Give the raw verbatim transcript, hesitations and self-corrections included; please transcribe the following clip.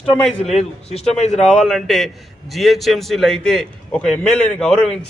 Systemise లేదు. Systemise రావాలంటే జిహెచ్ఎంసీలు అయితే ఒక ఎమ్మెల్యేని గౌరవించి.